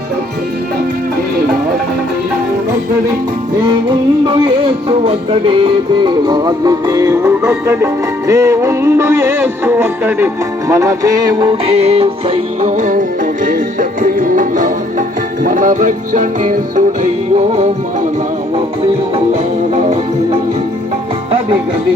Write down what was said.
దేవుడొకడే, దేవుండు యేసు ఒకడే, దేవాది దేవుడొకడే, దేవుండు యేసు ఒకడే, మన దేవుడే సయ్యో దేశ ప్రియుల, మన రక్షణేశుడయ్యో మానవ ప్రియులారా. అదిగది.